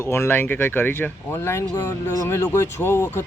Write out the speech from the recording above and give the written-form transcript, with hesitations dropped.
Online કે કંઈ કરી છે? ઓનલાઈન અમે લોકોએ 6 વખત.